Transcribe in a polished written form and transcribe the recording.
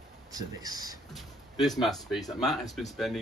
To this. This masterpiece that Matt has been spending